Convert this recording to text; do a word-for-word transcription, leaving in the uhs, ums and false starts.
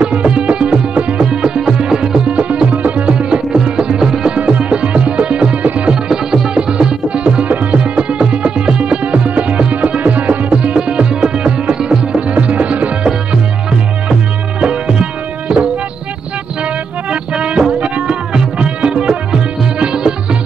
(no speech)